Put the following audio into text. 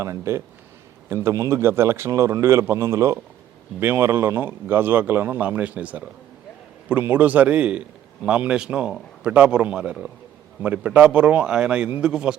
అంటే ఇంతకుముందు గత ఎలక్షన్లో 2019లో భీమవరంలోను గాజువాకలోను నామినేషన్ వేశారు. ఇప్పుడు మూడోసారి నామినేషను పిఠాపురం మారారు. మరి పిఠాపురం ఆయన ఎందుకు ఫస్ట్